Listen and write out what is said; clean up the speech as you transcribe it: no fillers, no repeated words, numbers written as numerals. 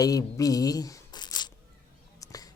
B.